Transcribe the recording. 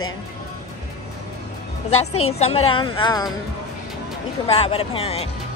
Because I've seen some of them, you can ride with a parent.